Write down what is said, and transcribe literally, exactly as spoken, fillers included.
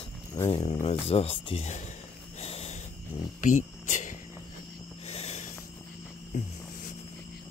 I am exhausted and beat.